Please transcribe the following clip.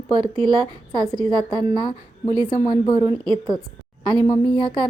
परतीला सासरी जाताना मुलीचं मन भरून येतंच. आणि मम्मी ह्या.